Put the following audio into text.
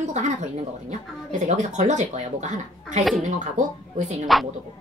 창구가 하나 더 있는 거거든요. 그래서 여기서 걸러질 거예요. 뭐가 하나. 갈 수 있는 건 가고 올 수 있는 건 못 오고.